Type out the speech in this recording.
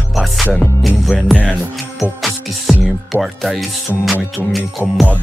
Passando um veneno, poucos que se importa, isso muito me incomoda.